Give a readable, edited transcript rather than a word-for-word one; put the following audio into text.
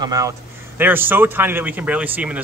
Come out. They are so tiny that we can barely see them in the